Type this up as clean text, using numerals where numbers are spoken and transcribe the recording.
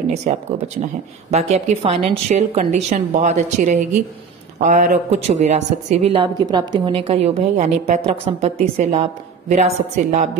करने से आपको बचना है। बाकी आपकी फाइनेंशियल कंडीशन बहुत अच्छी रहेगी और कुछ विरासत से भी लाभ की प्राप्ति होने का योग है, यानी पैतृक संपत्ति से लाभ, विरासत से लाभ।